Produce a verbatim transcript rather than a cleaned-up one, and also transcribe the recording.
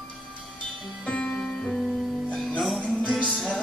And knowing this.